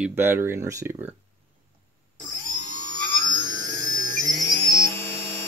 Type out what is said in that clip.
Battery and receiver.